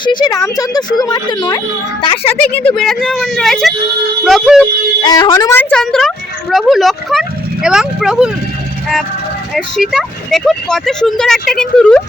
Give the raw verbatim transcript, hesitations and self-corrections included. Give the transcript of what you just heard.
শ্রী শ্রী রামচন্দ্র শুধুমাত্র নয়, তার সাথে কিন্তু বিরাজমান রয়েছে প্রভু আহ, হনুমানচন্দ্র, প্রভু লক্ষ্মণ এবং প্রভু আহ, সীতা। দেখুন কত সুন্দর একটা কিন্তু রূপ।